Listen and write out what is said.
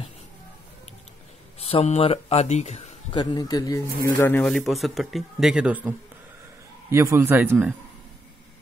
Summer आदि करने के लिए यूज आने वाली पोसत पट्टी। देखिए दोस्तों, ये फुल साइज में।